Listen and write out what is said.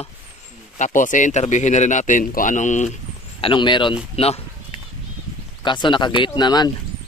Tapos i-interviewin na rin natin kung anong meron, no? Kaso naka-gate naman.